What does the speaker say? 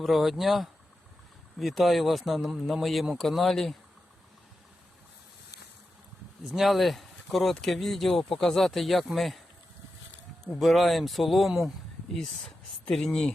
Доброго дня! Вітаю вас на моєму каналі. Зняли коротке відео показати, як ми убираємо солому із стерні.